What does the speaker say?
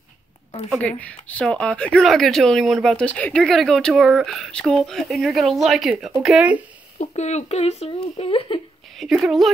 Are you sure? Okay, so, you're not gonna tell anyone about this. You're gonna go to our school and you're gonna like it, okay? Okay, sir, okay. You're gonna like